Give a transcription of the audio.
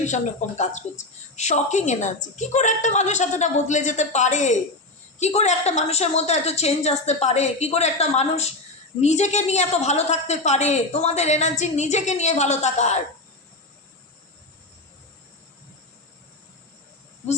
ভীষণ রকম কাজ করছে। Shocking energy. কী করে একটা মানুষ এতটা বদলে যেতে পারে? কি করে একটা মানুষের মধ্যে এত চেঞ্জ আসতে পারে? কি করে একটা মানুষ নিজেকে নিয়ে এত ভালো থাকতে পারে? তোমাদের এনার্জি নিজেকে নিয়ে ভালো থাকার।